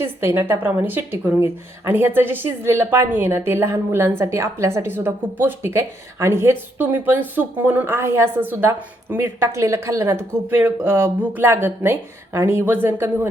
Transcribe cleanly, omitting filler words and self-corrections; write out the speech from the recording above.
शिजतंय ना त्याप्रमाणे शिट्टी करून घ्यायची. आणि ह्याचं जे शिजलेलं पाणी आहे ना ते लहान मुलांसाठी, आपल्यासाठी सुद्धा खूप पौष्टिक आहे. आणि हेच तुम्ही पण सूप म्हणून आहे असं सुद्धा मीठ टाकलेलं खाल्लं ना तर खूप वेळ भूक लागत नाही आणि वजन कमी होण्यास.